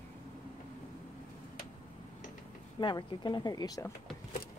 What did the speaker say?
Maverick, you're gonna hurt yourself.